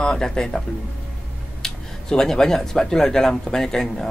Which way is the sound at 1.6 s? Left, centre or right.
Centre.